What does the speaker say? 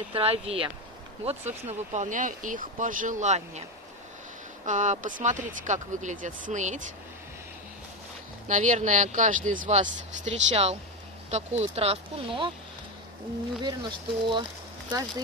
Траве. Вот, собственно, выполняю их пожелания. Посмотрите, как выглядит сныть. Наверное, каждый из вас встречал такую травку, но не уверена, что каждый